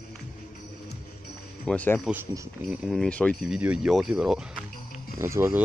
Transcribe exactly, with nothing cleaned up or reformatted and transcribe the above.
Come sempre uno dei miei soliti video idioti, però non so qualcosa.